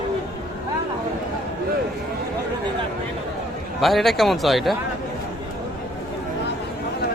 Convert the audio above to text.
ভাই এটা কেমন চাই এটা?